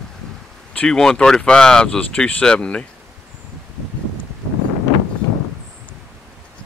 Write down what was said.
Two 135s is 270.